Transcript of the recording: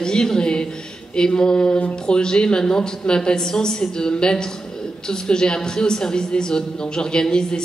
Vivre et mon projet maintenant, toute ma passion, c'est de mettre tout ce que j'ai appris au service des autres. Donc j'organise des